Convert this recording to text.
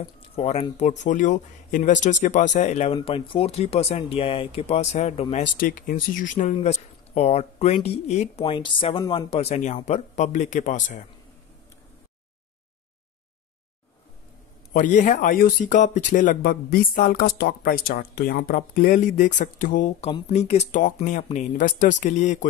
Foreign portfolio investors के पास है 11.43%, DII के पास है, domestic institutional investor और 28.71% यहाँ पर पब्लिक के पास है। और ये है IOC का पिछले लगभग 20 साल का stock price chart. तो यहाँ पर आप क्लियरली देख सकते हो कंपनी के स्टॉक ने अपने इन्वेस्टर्स के लिए कोई